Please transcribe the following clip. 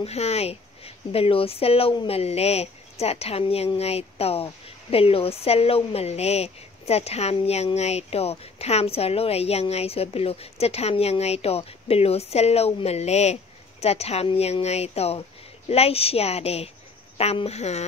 ไห้ ဘယ်လိုဆက်လုပ်မလဲ จะทำยังไงต่อ ဘယ်လိုဆက်လုပ်မလဲ จะทำยังไงต่อ ทำ ဆိုတာလုပ်တယ် ยังไง ဆိုဘယ်လို จะทำยังไงต่อ ဘယ်လိုဆက်လုပ်မလဲ จะทำยังไงต่อ လိုက်ရှာတယ် ตามหา။